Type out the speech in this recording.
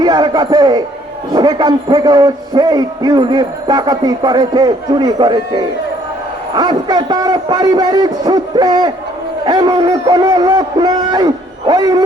কাছে, সেখান থেকেও সেই টিউলিপ ডাকাতি করেছে, চুরি করেছে। আজকে তার পারিবারিক সূত্রে এমন কোন লোক নাই ওই।